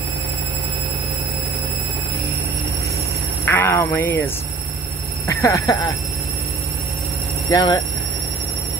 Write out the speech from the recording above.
Ow, my ears. Damn it.